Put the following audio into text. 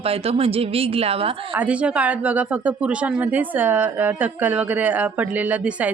उपाय तो म्हणजे विग लावा. आधीच्या काळात बघा, फक्त पुरुषांमध्येच टक्कल वगैरे पडलेलं दिसायचं.